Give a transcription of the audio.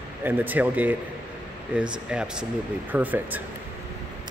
And the tailgate is absolutely perfect.